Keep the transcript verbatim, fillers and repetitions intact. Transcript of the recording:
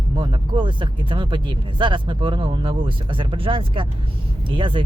Моноколесах і тому подібне. Зараз ми повернули на вулицю Азербайджанська, і я зайду.